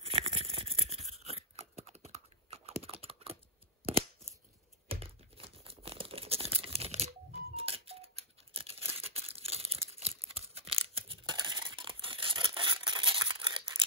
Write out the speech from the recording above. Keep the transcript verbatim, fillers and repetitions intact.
(no speech)